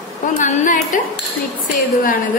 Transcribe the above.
അപ്പോൾ നന്നായിട്ട് മിക്സ് ചെയ്തതാണിത്.